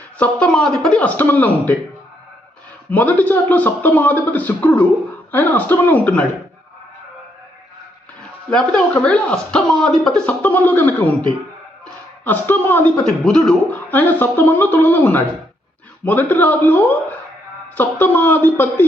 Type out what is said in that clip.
సప్తమాధిపతి అష్టమంలో ఉంటే, మొదటి చాట్లో సప్తమాధిపతి శుక్రుడు ఆయన అష్టమంలో ఉంటున్నాడు. లేకపోతే ఒకవేళ అష్టమాధిపతి సప్తమంలో కనుక ఉంటే, అష్టమాధిపతి బుధుడు ఆయన సప్తమంలో తులలో ఉన్నాడు. మొదటి రాజులో సప్తమాధిపతి